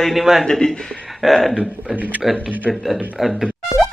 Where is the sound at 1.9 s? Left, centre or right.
Right.